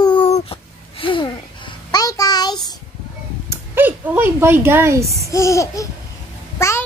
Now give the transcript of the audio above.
Bye guys. Hey, why bye guys? Bye.